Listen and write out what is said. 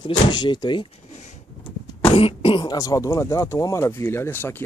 Desse jeito aí. As rodonas dela estão uma maravilha. Olha só aqui.